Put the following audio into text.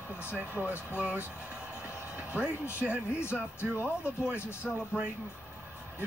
For the St. Louis Blues. Brayden Schenn, he's up too. All the boys are celebrating.